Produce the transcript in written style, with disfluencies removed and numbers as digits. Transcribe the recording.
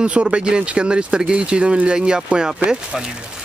300 रुपए की रेंज के अंदर इस तरीके की चीजें मिल जाएंगी आपको यहाँ पे। हाँ जी भैया।